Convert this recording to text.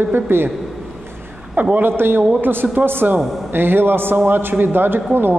EPP. Agora tem outra situação em relação à atividade econômica.